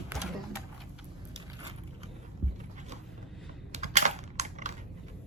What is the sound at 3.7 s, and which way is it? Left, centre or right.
Typing, centre.